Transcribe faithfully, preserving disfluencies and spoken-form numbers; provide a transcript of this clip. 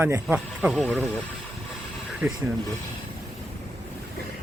왔다고 그러고 그러시는데.